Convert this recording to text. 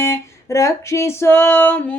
ರಕ್ಷಿಸೋ.